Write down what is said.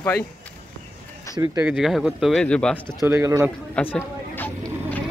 পাই সিভিকটাকে জিজ্ঞাসা করতে হবে যে বাসটা চলে গেল না আছে।